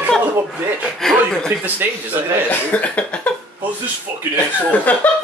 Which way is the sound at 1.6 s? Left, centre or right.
Right.